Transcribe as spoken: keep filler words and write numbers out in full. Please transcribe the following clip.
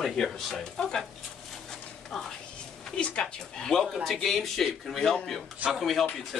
Want to hear her say it. Okay. Oh, he's got your back. Welcome to Game Shape. Can we help you? How can we help you today?